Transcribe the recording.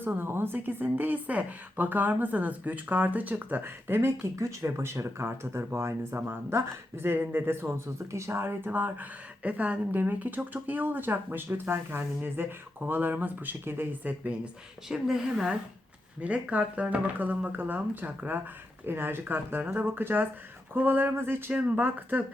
Sonu 18'inde ise bakar mısınız, güç kartı çıktı. Demek ki güç ve başarı kartıdır bu aynı zamanda. Üzerinde de sonsuzluk işareti var. Efendim demek ki çok çok iyi olacakmış. Lütfen kendinizi kovalarımız bu şekilde hissetmeyiniz. Şimdi hemen melek kartlarına bakalım. Çakra enerji kartlarına da bakacağız. Kovalarımız için baktık.